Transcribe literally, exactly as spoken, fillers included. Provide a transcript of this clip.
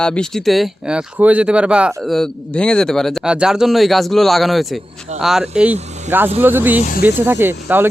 বৃষ্টিতে ক্ষয়ে যেতে পারে বা ভেঙে যেতে পারে, যার জন্য এই গাছগুলো লাগানো হয়েছে। আর এই গাছগুলো যদি বেঁচে থাকে তাহলে।